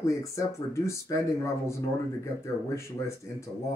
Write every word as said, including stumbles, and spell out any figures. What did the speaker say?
Accept reduced spending levels in order to get their wish list into law.